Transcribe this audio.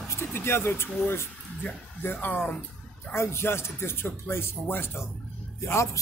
Stick together towards the unjust that this took place in Westover. The officer.